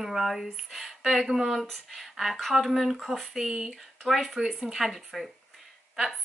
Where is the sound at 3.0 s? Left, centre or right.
Centre.